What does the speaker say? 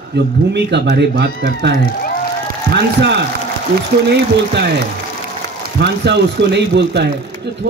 जो भूमि का बारे बात करता है। Thansa उसको नहीं बोलता है, thansa उसको नहीं बोलता है जो।